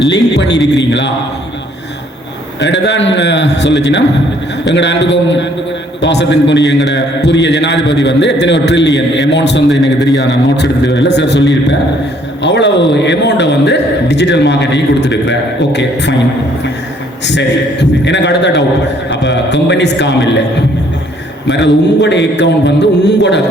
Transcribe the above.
Link பண்ணி இருக்கிறீங்களா தான் சொல்லுச்சுன்னா, எங்களோட அன்புக்கும் பாசத்திற்குரிய எங்களோட புதிய ஜனாதிபதி வந்து எத்தனையோ ட்ரில்லியன் அமௌண்ட்ஸ் வந்து எனக்கு தெரியாது, நான் நோட்ஸ் எடுத்துட்டு வரல சார் சொல்லியிருப்பேன். அவ்வளவு அமௌண்ட்டை வந்து டிஜிட்டல் மார்க்கெட்டிங் கொடுத்துருக்குறேன். ஓகே ஃபைன், சரி. எனக்கு அடுத்த டவுட், அப்போ கம்பெனி ஸ்காம் இல்லை, மற்றது உங்களுடைய அக்கௌண்ட் வந்து உங்களோட.